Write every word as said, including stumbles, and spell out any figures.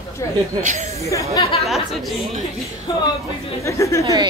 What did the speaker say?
That's what you need. Oh, please. All right.